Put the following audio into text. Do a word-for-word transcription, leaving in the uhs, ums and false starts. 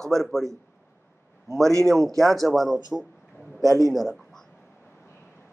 ખબર પડી મરીને હું ક્યાં જવાનો છું? પહેલી નરકમાં.